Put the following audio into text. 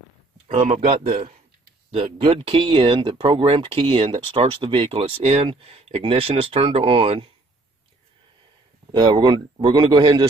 I've got the good key in, the programmed key in that starts the vehicle. It's in. Ignition is turned on. We're going to go ahead and just